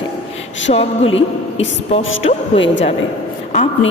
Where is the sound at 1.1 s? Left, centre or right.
Left.